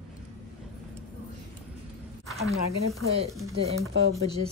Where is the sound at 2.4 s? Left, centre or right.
Centre.